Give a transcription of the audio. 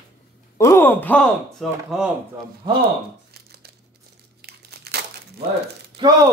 Ooh, I'm pumped. I'm pumped. I'm pumped. Let's go.